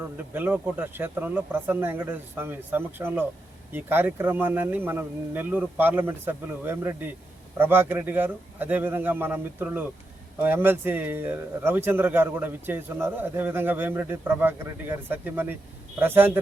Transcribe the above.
బిల్వకూట క్షేత్రంలో ప్రసన్న వెంకటేశ్వర స్వామి సమక్షంలో ఈ కార్యక్రమాన్ని మన నెల్లూరు పార్లమెంటు సభ్యులు వేమిరెడ్డి ప్రభాకర్ రెడ్డి గారు, అదేవిధంగా మన మిత్రులు ఎమ్మెల్సీ రవిచంద్ర గారు కూడా విచ్చేస్తున్నారు. అదేవిధంగా వేమిరెడ్డి ప్రభాకర్ రెడ్డి గారి సతీమణి ప్రశాంతి.